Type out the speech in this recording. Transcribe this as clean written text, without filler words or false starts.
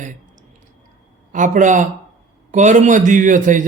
આપણા કર્મ દિવ્ય થઈ.